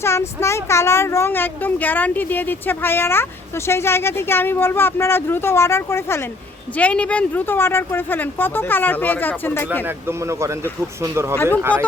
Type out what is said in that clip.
Chance নাই, colour রং একদম guarantee দিয়ে দিচ্ছে ভাইয়ারা। তো সেই জায়গা থেকে আমি বলবো আপনারা দ্রুত অর্ডার করে ফেলেন, যেই নেবেন দ্রুত অর্ডার করে ফেলেন। কত কালার পেয়ে যাচ্ছেন দেখেন, একদম মনে করেন যে খুব সুন্দর হবে। এবং কত